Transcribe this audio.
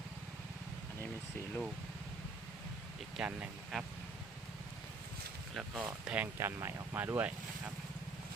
อันนี้มี4ลูก อีกจันหนึ่งครับ แล้วก็แทงจันใหม่ออกมาด้วยนะครับ